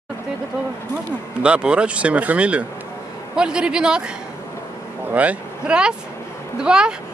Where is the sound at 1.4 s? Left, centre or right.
Centre.